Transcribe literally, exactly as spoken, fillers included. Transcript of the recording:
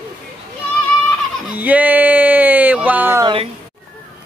ये वाव.